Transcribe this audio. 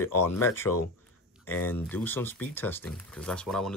On Metro and do some speed testing, because that's what I want to.